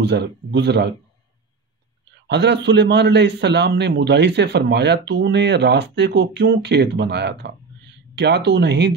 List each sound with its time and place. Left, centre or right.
0.0 s a man's voice: right
2.2 s a man's voice: right